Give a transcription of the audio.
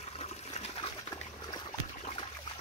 (no speech)